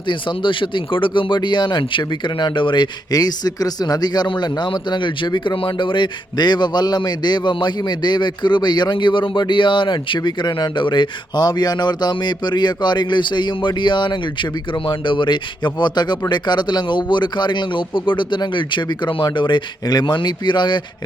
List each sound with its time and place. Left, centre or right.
0.1 s speech: left
10.2 s speech: left